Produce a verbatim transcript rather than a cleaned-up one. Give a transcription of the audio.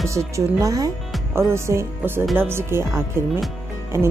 उसे चुनना है और उसे उस लफ्ज़ के आखिर में, यानी।